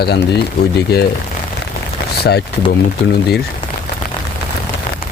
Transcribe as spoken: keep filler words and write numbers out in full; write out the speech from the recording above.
কান্দি ওইদিকে সাইড ব্রহ্মপুত্র নদীর।